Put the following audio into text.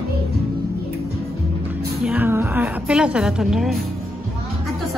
Yeah, apila sa daton. Ato sa.